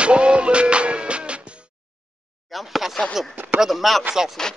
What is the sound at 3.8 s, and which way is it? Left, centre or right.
Speech, centre.